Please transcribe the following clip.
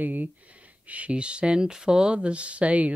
She sent for the sailor.